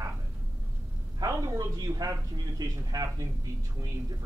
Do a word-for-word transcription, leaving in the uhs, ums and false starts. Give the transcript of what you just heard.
Happen? How in the world do you have communication happening between different